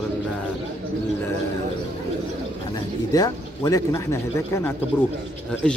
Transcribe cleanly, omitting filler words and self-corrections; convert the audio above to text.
معناها الإيداع، ولكن إحنا هذاك نعتبروه.